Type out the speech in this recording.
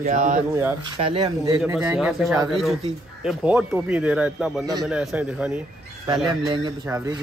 यार पहले हम देखने जाएंगे पेशावरी जूती। ये बहुत टोपी दे रहा है, इतना बंदा मैंने ऐसा ही देखा नहीं। पहले हम लेंगे पेशावरी।